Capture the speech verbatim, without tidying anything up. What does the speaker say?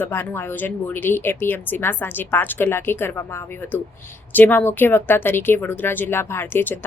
સભાનું આયોજન બોડેલી એપીએમસીમાં સાંજે પાંચ કલાકે કરવામાં આવ્યું હતું, જેમાં મુખ્ય વક્તા તરીકે વડોદરા જિલ્લા ભારતીય જનતા.